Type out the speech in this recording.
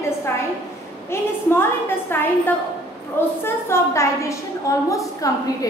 Intestine. In small intestine, the process of digestion almost completed.